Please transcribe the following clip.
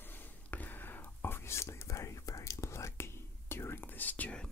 Obviously very, very lucky during this journey.